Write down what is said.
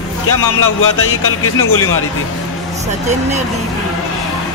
क्या मामला हुआ था ये? कल किसने गोली मारी थी? सचिन ने दी थी।